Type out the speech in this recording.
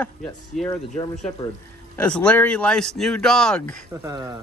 You got Sierra the German Shepherd. That's Larry Life's new dog.